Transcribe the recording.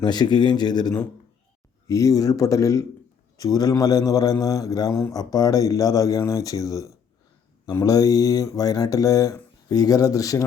നശിക്കുകയും ചെയ്തിരുന്നു. ഈ ഉരുൾപൊട്ടലിൽ ചൂരൽമല എന്ന് പറയുന്ന ഗ്രാമം അപ്പാടെ ഇല്ലാതാകുകയാണ് ചെയ്തത്. നമ്മൾ ഈ വയനാട്ടിലെ ഭീകര ദൃശ്യങ്ങൾ.